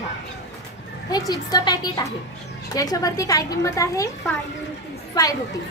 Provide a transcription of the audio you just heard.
हे चिप्सचं packet आहे. याच्यावरती काय किंमत आहे? 5 rupees. 5 rupees.